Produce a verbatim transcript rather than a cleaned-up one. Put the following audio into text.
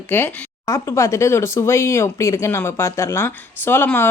இருக்குது. சாப்பிட்டு பார்த்துட்டு இதோட சுவையும் எப்படி இருக்குன்னு நம்ம பார்த்துடலாம். சோள மாவு.